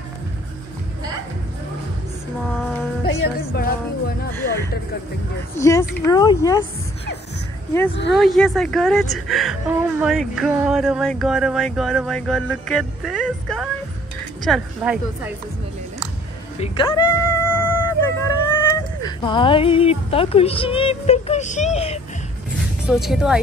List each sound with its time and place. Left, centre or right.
2.6 s music: centre
3.3 s music: left
4.3 s speech: centre
8.1 s speech: centre
16.5 s cat: left; by 17.9 s centre
18.5 s speech: centre
22.8 s speech: centre